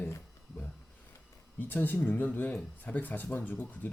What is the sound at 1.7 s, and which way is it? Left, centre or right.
Speech, left.